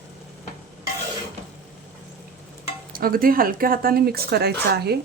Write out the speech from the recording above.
अगदी हलक्या हाताने मिक्स करायचं आहे.